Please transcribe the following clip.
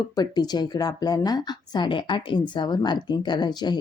पट्टीच्या इकडं आपल्याला 8.5 इंचावर मार्किंग करायची आहे.